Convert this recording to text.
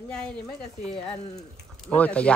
ใหญ่นี่มันก็สิอัน โอ้ย แต่